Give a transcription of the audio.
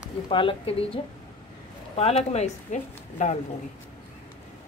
ये पालक के बीज है, पालक मैं इसमें डाल दूँगी।